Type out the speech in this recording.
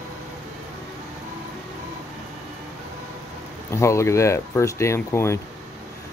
Oh, look at that. First damn coin.